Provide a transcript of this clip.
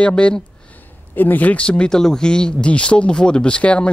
In de Griekse mythologie, die stonden voor de bescherming.